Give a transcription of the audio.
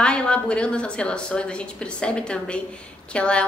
Vai elaborando essas relações, a gente percebe também que ela é